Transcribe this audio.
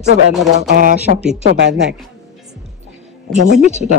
Próbáld meg a sapit, próbáld meg. Ez amúgy micsoda?